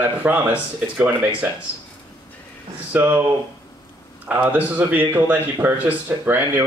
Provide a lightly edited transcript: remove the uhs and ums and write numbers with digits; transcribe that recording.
I promise it's going to make sense. So, this is a vehicle that he purchased brand new.